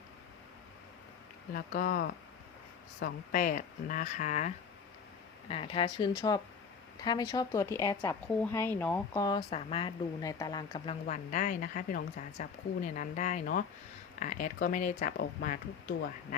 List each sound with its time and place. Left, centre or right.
1.5 s a woman's voice: left
11.0 s a woman's voice: left